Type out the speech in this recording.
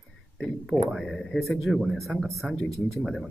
で、一方、平成15年3月31日までの